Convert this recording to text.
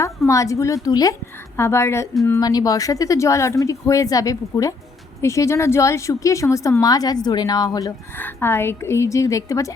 মাছগুলো তুলে আবার মানে বর্ষাতে তো জল অটোমেটিক হয়ে যাবে পুকুরে, তো সেই জন্য জল শুকিয়ে সমস্ত মাছ আজ ধরে নেওয়া হলো। আর এই যে দেখতে পাচ্ছি।